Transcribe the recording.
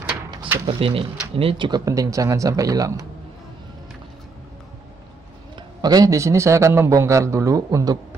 Seperti ini. Ini juga penting, jangan sampai hilang. Oke, di sini saya akan membongkar dulu untuk